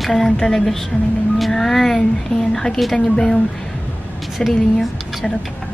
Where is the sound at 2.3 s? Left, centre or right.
Left.